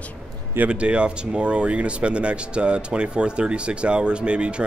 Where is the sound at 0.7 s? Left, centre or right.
Right.